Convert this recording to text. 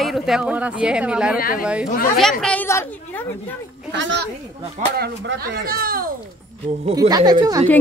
Ir usted, pues, y ese milagro que va a ir. Siempre he ido al... La cara, alumbrate. Quítate, chuga.